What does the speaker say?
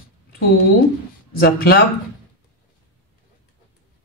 To the club.